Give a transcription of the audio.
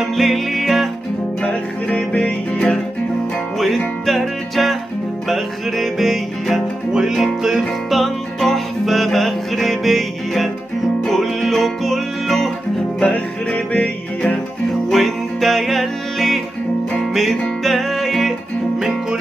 مليلية مغربية، والدرجة مغربية، والقفطان تحفة مغربية، كله كله مغربية. وانت يلي متضايق من كل.